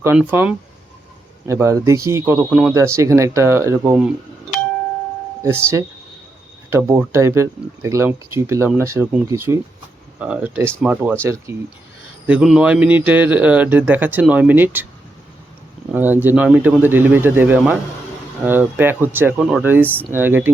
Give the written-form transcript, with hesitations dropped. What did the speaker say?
Confirm. এবার দেখি কতক্ষণের মধ্যে আসছে। এখানে একটা এরকম এসছে, একটা বোর্ড টাইপের, দেখলাম কিছুই পেলাম না সেরকম কিছুই। একটা স্মার্ট ওয়াচের কি দেখুন 9 মিনিটের দেখাচ্ছে, 9 মিনিট, যে 9 মিনিটের মধ্যে ডেলিভারিটা দেবে আমার। প্যাক হচ্ছে এখন, order is getting.